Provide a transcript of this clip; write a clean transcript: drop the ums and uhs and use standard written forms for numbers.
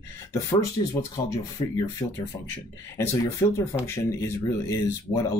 The first is what's called your filter function. And so your filter function is what